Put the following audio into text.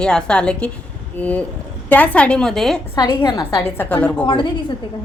हे असं आलं की त्या साडीमध्ये, साडी घ्या ना, साडीचा कलर बघू. नाही दिसत आहे का?